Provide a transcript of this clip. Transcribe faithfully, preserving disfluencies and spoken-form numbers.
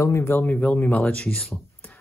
Veľmi, veľmi, veľmi malé číslo.